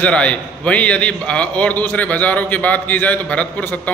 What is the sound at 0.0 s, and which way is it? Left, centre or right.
A man's voice, centre.